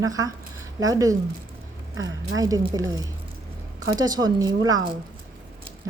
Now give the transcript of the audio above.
นะคะ แล้วดึง ไล่ดึงไปเลย เขาจะชนนิ้วเรา